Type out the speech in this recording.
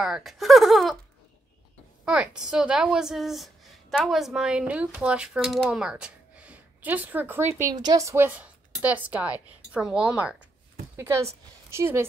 Alright, so that was my new plush from Walmart. Just for creepy, just with this guy from Walmart. Because she's